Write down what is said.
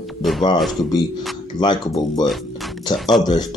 The vibes could be likable, but to others,